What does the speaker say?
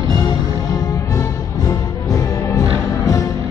(no speech)